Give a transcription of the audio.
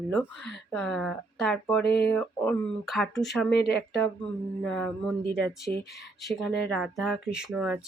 তারপরে খাটু শ্যামের একটা মন্দির আছে, সেখানে রাধা কৃষ্ণ আছে।